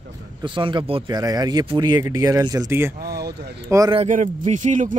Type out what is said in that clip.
टुसॉन का बहुत प्यारा है यार, ये पूरी एक DRL चलती है। हाँ, वो तो है। और अगर बीफी लुक में।